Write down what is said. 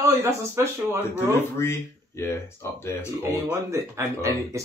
Oh, that's a special one, The bro. delivery, yeah, it's up there. It's cold. You won it, and it's.